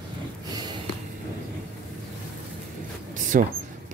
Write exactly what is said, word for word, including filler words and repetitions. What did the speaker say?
Все.